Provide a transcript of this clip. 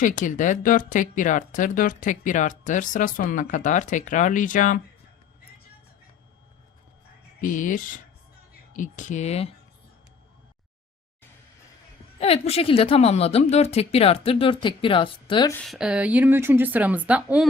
Şekilde 4 tek bir arttır, 4 tek bir arttır, sıra sonuna kadar tekrarlayacağım. 1 2. Evet, bu şekilde tamamladım. 4 tek bir arttır, 4 tek bir arttır. 23. Sıramızda 10.